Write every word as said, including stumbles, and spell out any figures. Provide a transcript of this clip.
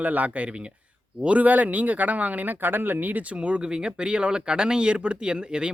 Lock ஆயிருவீங்க. ஒருவேளை நீங்கள் கடன் வாங்கினீங்கன்னா கடனில் நீடிச்சு மூழ்குவீங்க. பெரிய அளவில் கடனை ஏற்படுத்தி எந்த எதையும்.